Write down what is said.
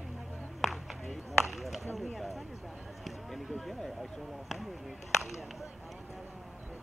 No, we had 100 bags. And he goes, yeah, I sold all 100. Yes, Alabama.